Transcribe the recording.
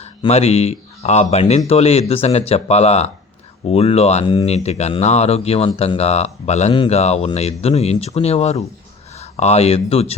మరి ఆ బండిని తోలే ఎద్దు సంగతి చెప్పాలా? ఊళ్ళో అన్నింటికన్నా ఆరోగ్యవంతంగా బలంగా ఉన్న ఎద్దును ఎంచుకునేవారు. ఆ ఎద్దు.